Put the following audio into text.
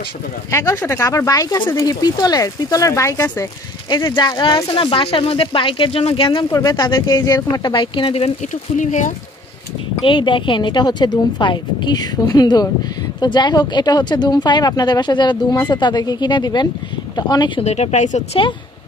1100 টাকা। আবার বাইক আছে দেখি, পিতলের বাইক আছে। এই যে যারা আছে না বাসার মধ্যে বাইকের জন্য গ্যাঞ্জাম করবে, তাদেরকে এই যে এরকম একটা বাইক কিনে দিবেন। একটু খুলি ভাইয়া। এই দেখেন, এটা হচ্ছে দুম 5, কি সুন্দর। তো যাই হোক, এটা হচ্ছে দুম 5। আপনাদের বাসায় যারা দুম আছে তাদেরকে কিনে দিবেন, এটা অনেক সুন্দর। এটার প্রাইস হচ্ছে